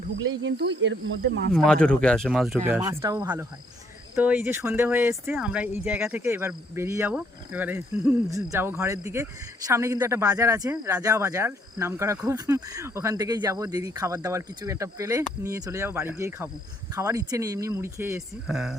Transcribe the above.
ঢুকলেই কিন্তু এর মধ্যে মাছও ঢুকে আসে, মাছ ঢুকে আসে, মাছটাও ভালো হয়। তো এই যে সন্ধে হয়ে এসছে, আমরা এই জায়গা থেকে এবার বেরিয়ে যাব, এবারে যাব ঘরের দিকে। সামনে কিন্তু একটা বাজার আছে, রাজা বাজার, নাম করা খুব। ওখান থেকেই যাব, যদি খাবার দাবার কিছু একটা পেলে নিয়ে চলে যাবো, বাড়ি গিয়েই খাবো। খাওয়ার ইচ্ছে নেই, এমনি মুড়ি খেয়ে এসেছি। হ্যাঁ।